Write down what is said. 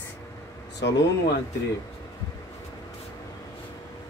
صالون وانتريه.